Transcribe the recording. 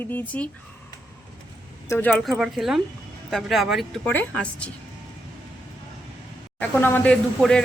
দিয়েছি, তো জলখাবার খেলাম, তারপরে আবার একটু পরে আসছি। এখন আমাদের দুপুরের।